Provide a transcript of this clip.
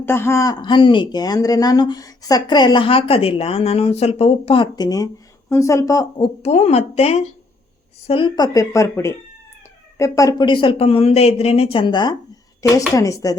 ಹಣ್ಣಿಗೆ ಅಂದರೆ ನಾನು ಸಕ್ಕರೆ ಎಲ್ಲ ಹಾಕೋದಿಲ್ಲ, ನಾನು ಒಂದು ಸ್ವಲ್ಪ ಉಪ್ಪು ಹಾಕ್ತೀನಿ. ಒಂದು ಸ್ವಲ್ಪ ಉಪ್ಪು ಮತ್ತು ಸ್ವಲ್ಪ ಪೆಪ್ಪರ್ ಪುಡಿ. ಪೆಪ್ಪರ್ ಪುಡಿ ಸ್ವಲ್ಪ ಮುಂದೆ ಇದ್ರೇ ಚೆಂದ ಟೇಸ್ಟ್ ಅನ್ನಿಸ್ತದೆ.